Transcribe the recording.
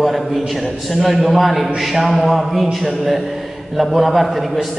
A vincere. Se noi domani riusciamo a vincerle la buona parte di queste